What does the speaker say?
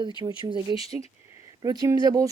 Sıradaki maçımıza geçtik. Rakibimize bol.